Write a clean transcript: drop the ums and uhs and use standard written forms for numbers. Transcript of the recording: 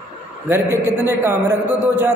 घर के कितने काम रख दो, दो चार।